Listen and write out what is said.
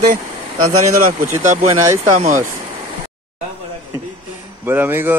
Están saliendo las cuchitas buenas, ahí estamos. Bueno, amigos.